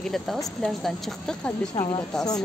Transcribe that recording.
Келатабыз, пляждан чыктык, обедке келатабыз.